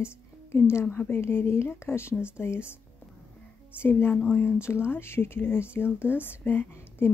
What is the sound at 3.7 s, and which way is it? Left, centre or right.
A woman's voice, left.